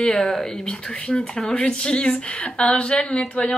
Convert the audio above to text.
Il est bientôt fini tellement j'utilise un gel nettoyant.